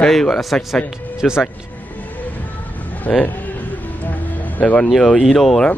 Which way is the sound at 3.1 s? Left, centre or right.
Centre.